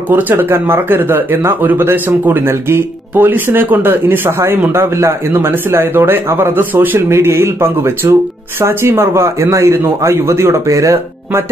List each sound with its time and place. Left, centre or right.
0.1 s speech: right
4.7 s speech: right
7.0 s speech: right